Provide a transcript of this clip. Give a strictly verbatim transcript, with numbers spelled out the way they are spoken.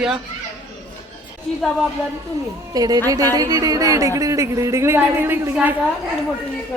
ती जबाबदारी तुम्ही. मोठी.